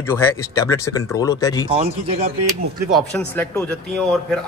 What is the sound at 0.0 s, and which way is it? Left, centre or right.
Speech, centre.